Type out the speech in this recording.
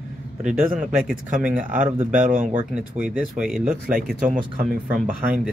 But it doesn't look like it's coming out of the bezel and working its way this way. It looks like it's almost coming from behind this.